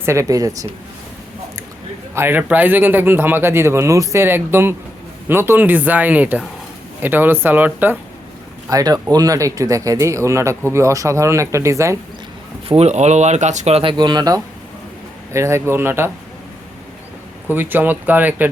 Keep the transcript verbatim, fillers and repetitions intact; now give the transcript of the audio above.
সাইডে পেয়ে যাচ্ছেন। আর এটার প্রাইসও কিন্তু একদম ধামাকা দিয়ে দেবো। নুরসের একদম নতুন ডিজাইন এটা। এটা হলো সালোয়ারটা, আর এটা ওড়নাটা একটু দেখাই দিই। ওড়নাটা খুবই অসাধারণ একটা ডিজাইন, ফুল অল ওভার কাজ করা থাকবে ওড়নাটাও। এটা থাকবে ওড়নাটা, খুবই চমৎকার একটা।